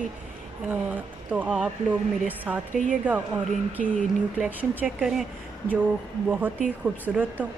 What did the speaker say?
तो आप लोग मेरे साथ रहिएगा और इनकी new collection check करें जो बहुत ही खूबसूरत।